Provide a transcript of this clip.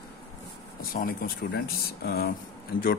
अस्सलाम वालेकुम स्टूडेंट्स, जो।